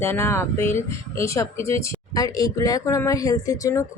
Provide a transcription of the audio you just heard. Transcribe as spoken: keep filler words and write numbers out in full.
বেদানা, আপেল, এই সব কিছুই। আর এগুলো এখন আমার হেলথের জন্য।